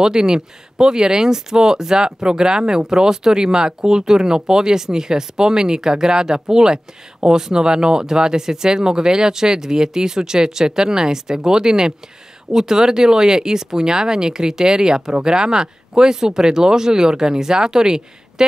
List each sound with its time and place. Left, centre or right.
0.0 s speech: right